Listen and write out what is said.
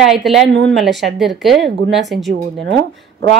ஆயத்தில் நூன் மேலே ஷத் இருக்குது, குன்னா செஞ்சு ஓதணும். ரா.